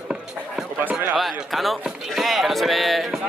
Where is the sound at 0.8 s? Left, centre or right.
Right.